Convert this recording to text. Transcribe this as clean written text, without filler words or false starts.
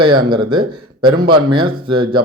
பெரும்பான்மையாக.